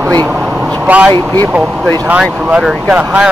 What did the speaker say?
Spy people that he's hiring from other. He's got to hire.